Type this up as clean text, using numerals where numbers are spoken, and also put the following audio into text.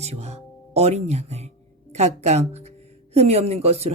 어린 양을 각각 흠이 없는 것으로.